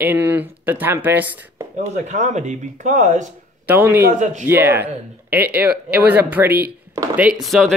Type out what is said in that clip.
in The Tempest. It was a comedy because it's shortened. It was a pretty... So the